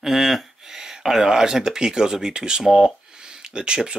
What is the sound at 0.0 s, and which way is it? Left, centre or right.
Speech, centre.